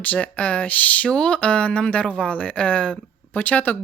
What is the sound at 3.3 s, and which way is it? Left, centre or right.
Speech, left.